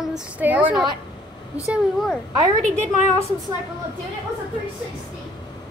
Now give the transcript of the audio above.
The stairs. No, we're not. You said we were. I already did my awesome sniper look, dude. It was a 360.